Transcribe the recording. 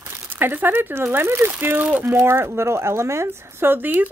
I decided to let me just do more little elements. So these